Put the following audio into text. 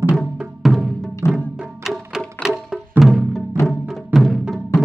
(no speech)